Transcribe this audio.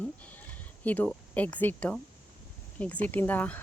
ಇದು ಎಕ್ಸಿಟು. ಎಕ್ಸಿಟಿಂದ.